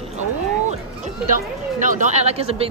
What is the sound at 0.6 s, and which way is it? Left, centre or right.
A woman's voice, right.